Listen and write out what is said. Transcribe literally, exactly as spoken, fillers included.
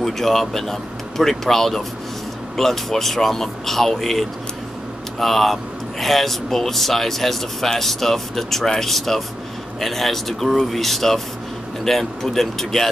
Job, and I'm pretty proud of Blunt Force Trauma, how it uh, has both sides, has the fast stuff, the thrash stuff, and has the groovy stuff, and then put them together.